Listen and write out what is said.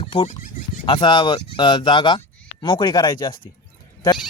फूट असा जागा मोकळी करायची असते. तर.